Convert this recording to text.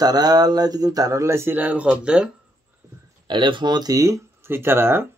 Tarálla, tarálla sira hoódde, eçé fóñti ítara.